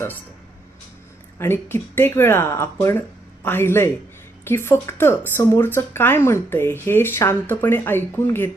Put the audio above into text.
असतो. आणि कित्येक वेळा आपण पाहिलंय की फक्त समोरचं काय म्हणतंय हे शांतपणे ऐकून घेत.